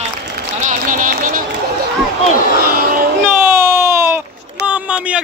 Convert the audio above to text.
No! Mamma mia!